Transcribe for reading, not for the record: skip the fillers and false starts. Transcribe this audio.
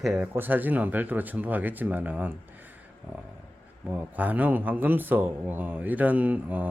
꽃사진은 별도로 첨부하겠지만은 뭐 관음, 황금소 이런.